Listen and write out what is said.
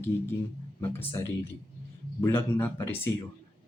Pagiging makasarili. Bulag na Pariseo.